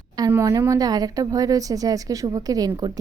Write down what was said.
আর মনের মধ্যে আরেকটা ভয় রয়েছে যে আজকে শুভকে রেনকোট।